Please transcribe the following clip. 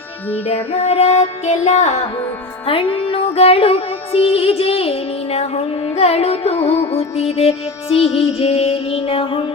ಗಿಡ ಮರಕ್ಕೆಲ್ಲ ಹೂ ಹಣ್ಣುಗಳು, ಸಿಹಿ ಜೇನಿನ ಹೊಂಗಳು ತೂಗುತ್ತಿದೆ, ಸಿಹಿ ಜೇನಿನ.